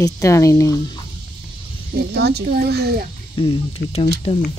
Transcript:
Tôi này nè. Ừ, tôi trong tôi mà.